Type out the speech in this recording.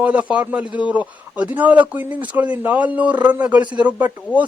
Form ನಲ್ಲಿ ಇದ್ರು. 14 ಇನ್ನಿಂಗ್ಸ್ಗಳಲ್ಲಿ 400 run ಗಳಿಸಿದರು. ಬಟ್ ಹೋದ.